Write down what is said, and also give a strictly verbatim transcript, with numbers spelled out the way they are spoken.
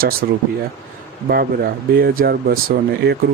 પચાસ રૂપિયા, બાબરા બે હજાર બસો ને એક.